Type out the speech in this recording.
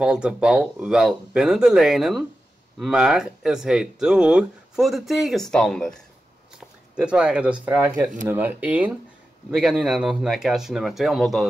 Valt de bal wel binnen de lijnen, maar is hij te hoog voor de tegenstander? Dit waren dus vragen nummer 1. We gaan nu nog naar kaartje nummer 2, omdat dat